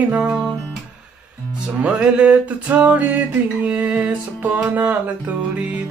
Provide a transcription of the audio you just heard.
मैले त छोडिदिएँ सपनालाई तोडी।